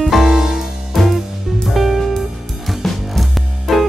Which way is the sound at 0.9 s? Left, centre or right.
Centre.